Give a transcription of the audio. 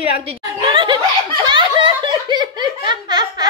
Auntie.